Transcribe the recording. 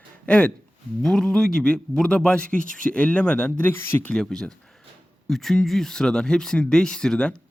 Evet, bulduğu gibi burada başka hiçbir şey ellemeden direkt şu şekil yapacağız. Üçüncü sıradan hepsini değiştirden.